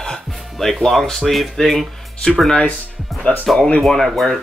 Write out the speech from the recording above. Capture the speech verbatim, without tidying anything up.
Like long sleeve thing, super nice. That's the only one I wear.